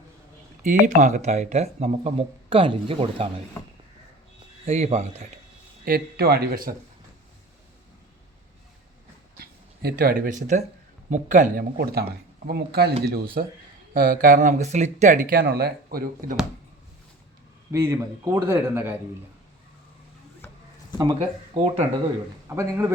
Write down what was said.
ഈ ഭാഗത്തായിട്ട് നമുക്ക് 3/4 ഇഞ്ച് കൊടുത്താൽ മതി. ഈ ഭാഗത്തായിട്ട് ഏറ്റവും അടിവശത്ത് 3/4 ഇഞ്ച് നമുക്ക് കൊടുത്താൽ മതി. അപ്പോൾ 3/4 ഇഞ്ച് ലൂസ്, കാരണം നമുക്ക് സ്ലിറ്റ് അടിക്കാനുള്ള ഒരു ഇത് മതി, വീതി മതി, കൂടുതൽ ഇടേണ്ട കാര്യമില്ല. നമുക്ക് കൂട്ടേണ്ടത് ഇവിടെ. അപ്പോൾ നിങ്ങൾ